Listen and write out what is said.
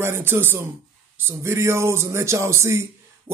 Right into some videos and let y'all see.